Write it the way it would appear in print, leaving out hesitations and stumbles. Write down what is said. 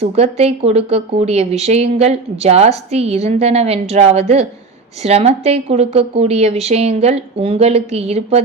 சுகத்தை கொடுக்கக்கூடிய விஷயங்கள் ஜாஸ்தி இருந்தனவென்றாவது சிரமத்தை கொடுக்கக்கூடிய விஷயங்கள் உங்களுக்கு இருப்ப.